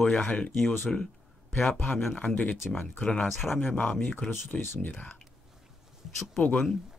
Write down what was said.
할 이웃을 배아파하면 안 되겠지만 그러나 사람의 마음이 그럴 수도 있습니다. 축복은